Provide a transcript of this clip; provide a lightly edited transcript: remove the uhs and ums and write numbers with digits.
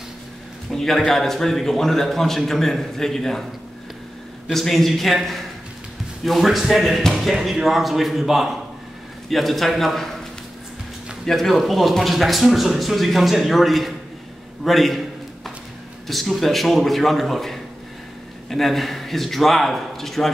When you got a guy that's ready to go under that punch and come in and take you down. This means you can't, you overextend it, you can't leave your arms away from your body. You have to tighten up. You have to be able to pull those punches back sooner so that as soon as he comes in, you're already ready to scoop that shoulder with your underhook. And then his drive just drives.